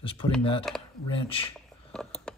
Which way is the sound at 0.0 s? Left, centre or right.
Centre.